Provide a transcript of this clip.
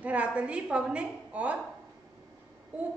धरातलीय पवनें और।